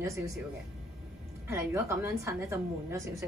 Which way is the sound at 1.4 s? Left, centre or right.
Centre.